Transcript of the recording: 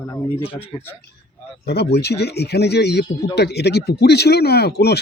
আমি নিজে কাজ করছি। দাদা, বলছি যে এখানে যে এই পুকুরটা, এটা কি পুকুরই ছিল না কোনো?